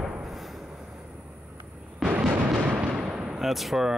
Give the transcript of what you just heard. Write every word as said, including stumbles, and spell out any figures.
That's for